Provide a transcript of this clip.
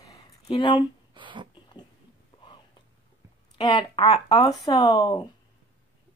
You know? And I also